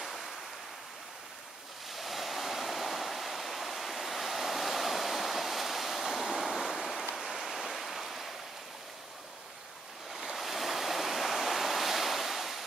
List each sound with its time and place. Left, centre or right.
0.0 s waves: centre
1.9 s waves: centre
7.2 s a sound: centre
7.7 s waves: centre
10.1 s waves: centre